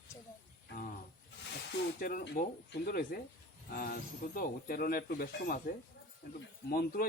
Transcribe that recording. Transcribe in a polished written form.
হ্যাঁ, একটু উচ্চারণ বহু সুন্দর হয়েছে। ছোট তো উচ্চারণে একটু বেশ কম আছে, কিন্তু মন্ত্র।